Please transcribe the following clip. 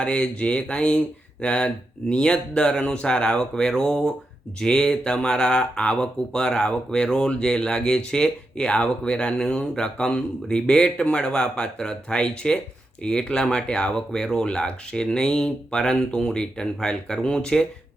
જે કંઈ નિયત દર અનુસાર આવકવેરો જે તમારા આવક ઉપર આવકવેરો જે લાગે છે, એ આવકવેરાનું રકમ રિબેટ મળવા પાત્ર થાય છે. એટલા માટે આવકવેરો લાગશે નહીં, પરંતુ રિટર્ન ફાઇલ કરવું છે.